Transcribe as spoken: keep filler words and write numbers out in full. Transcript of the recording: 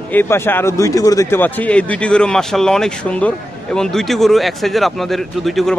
এই পাশে আরো দুইটি গরু দেখতে পাচ্ছি। এই দুইটি গরু মাশাআল্লাহ অনেক সুন্দর এবং দুইটি গরু এক সাইজের। আপনাদের একটু দুইটি গরু।